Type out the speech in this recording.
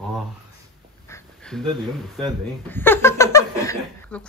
아, 근데도 이런 게 있어야 돼. 그래서.